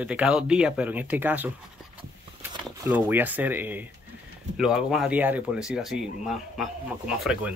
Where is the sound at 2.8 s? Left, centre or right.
Centre.